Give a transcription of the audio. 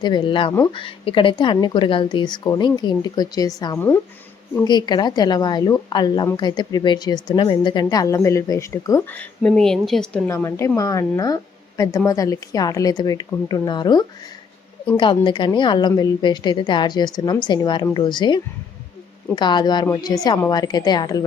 వెళ్ళాము. ఇక్కడైతే అన్ని కూరగాయలు తీసుకొని ఇంక ఇంటికి వచ్చేసాము. ఇంకా ఇక్కడ తెల్లవాయలు అల్లంకైతే ప్రిపేర్ చేస్తున్నాం. ఎందుకంటే అల్లం వెల్లుల్లి పేస్ట్కు మేము ఏం చేస్తున్నామంటే మా అన్న పెద్దమ్మ తల్లికి ఆటలు అయితే పెట్టుకుంటున్నారు. ఇంకా అందుకని అల్లం వెల్లుల్లి పేస్ట్ అయితే తయారు చేస్తున్నాం శనివారం రోజే. ఇంకా ఆదివారం వచ్చేసి అమ్మవారికి అయితే ఆటలు.